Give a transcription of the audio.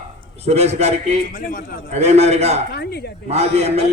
సురేష్ గారికి, అదే మాదిరిగా మాజీ ఎమ్మెల్యే.